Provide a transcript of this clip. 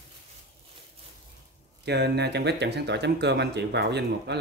Trên trang web transantoa.com anh chị vào danh mục đó.